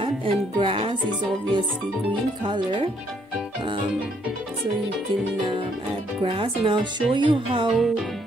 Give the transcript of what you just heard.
And grass is obviously green color, so you can add grass, and I'll show you how.